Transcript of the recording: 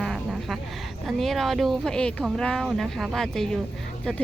นะคะ ตอนนี้รอดูพระเอกของเรานะคะ ว่าจะอยู่จะถึง